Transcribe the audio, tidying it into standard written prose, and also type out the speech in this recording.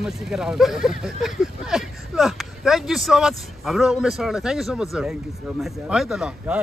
म सिकेर आउँछु। ल, thank you so much हाम्रो उमेश सरलाई। Thank you so much sir. Thank you so much. है त ल।